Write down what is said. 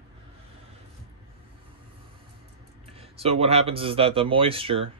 So what happens is that the moisture